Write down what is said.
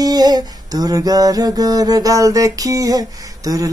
तोर गर गर गाल देखिए तोर।